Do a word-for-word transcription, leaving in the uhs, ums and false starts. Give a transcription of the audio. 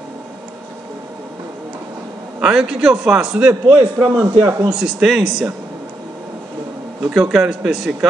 Aí o que que eu faço? Depois, para manter a consistência do que eu quero especificar,